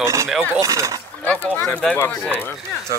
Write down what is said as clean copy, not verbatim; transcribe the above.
We doen elke ochtend. Elke ochtend duiken in de zee.